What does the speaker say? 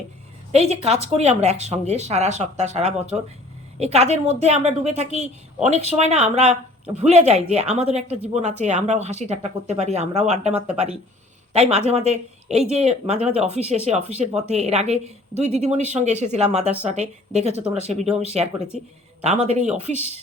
এই যে কাজ করি আমরা একসঙ্গে সারা সপ্তাহ সারা বছর, এই কাজের মধ্যে আমরা ডুবে থাকি। অনেক সময় না আমরা ভুলে যাই যে আমাদের একটা জীবন আছে, আমরাও হাসি ঠাট্টা করতে পারি, আমরাও আড্ডা মারতে পারি। তাই মাঝে মাঝে এই যে মাঝে মাঝে অফিসে এসে অফিসের পথে, এর আগে দুই দিদিমণির সঙ্গে এসেছিলাম মাদার্স হাটে, দেখেছো তোমরা, সে ভিডিও আমি শেয়ার করেছি। তা আমাদের এই অফিস।